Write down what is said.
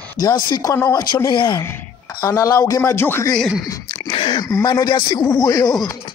Jasikwa nowacho niya, analawgi majukgi. Mano jasigu wuoyo.